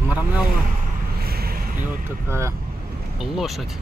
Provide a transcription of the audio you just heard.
Маранелло. И вот такая лошадь.